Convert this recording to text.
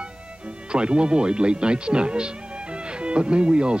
Try to avoid late-night snacks. But may we also